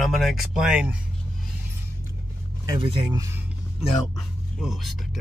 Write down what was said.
I'm going to explain everything now. Oh, stuck there.